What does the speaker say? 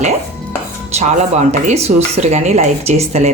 చాలా బాగుంటుంది. చూస్తారు కానీ లైక్ చేస్తలేరు.